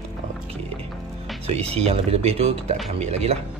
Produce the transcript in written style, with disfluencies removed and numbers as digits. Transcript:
Okey. So isi yang lebih-lebih tu kita akan ambil lagi lah.